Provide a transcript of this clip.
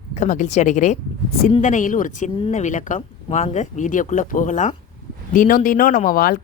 மகிழ்ச்சி அடைகிறேன். சிந்தனையில் ஒரு சின்ன விளக்கம். வாங்க வீடியோக்குள்ளே போகலாம். தினம் தினம் நம்ம வாழ்க்கை.